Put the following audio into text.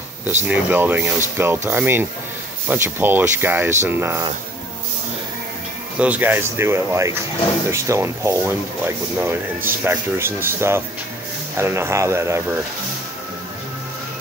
This new building, it was built. I mean, a bunch of Polish guys, and those guys do it like they're still in Poland, like with no inspectors and stuff. I don't know how that ever.